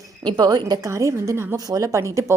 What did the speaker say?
இப்போ இந்த காரை வந்து நாம ஃபாலோ பண்ணிட்டு.